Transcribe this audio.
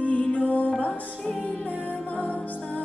Ηλιοβασίλεμα.